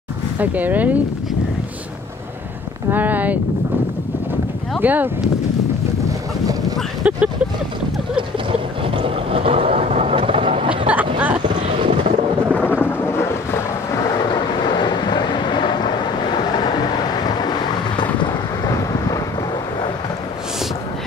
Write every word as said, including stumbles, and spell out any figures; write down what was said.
Okay, ready? All right. Go. Go.